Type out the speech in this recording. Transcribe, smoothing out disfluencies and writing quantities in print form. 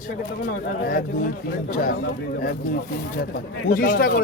1 2 3 4, 1 2 3 4 5, 25টা করে।